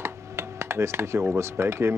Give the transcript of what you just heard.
Restliche Oberst beigeben.